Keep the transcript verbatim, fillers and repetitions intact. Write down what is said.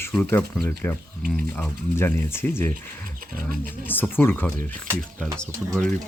শুরুতে আপনাদেরকে জানিয়েছি যে সফুর ঘরের ইফতার, সফুর ঘরের।